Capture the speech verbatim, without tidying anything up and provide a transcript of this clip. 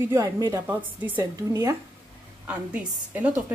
Video I made about this uh, dunia and this, a lot of people.